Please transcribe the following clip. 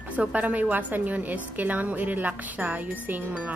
So, para maiwasan yun is, kailangan mo i-relax siya using mga